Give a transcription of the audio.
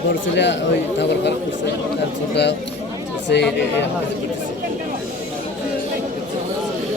বড় ছেলে ওই খাবার খারাপ করছে, তার ছোটা করছে, করতেছে।